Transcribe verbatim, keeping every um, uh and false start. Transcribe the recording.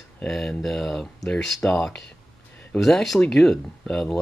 And uh, their stock, it was actually good uh, the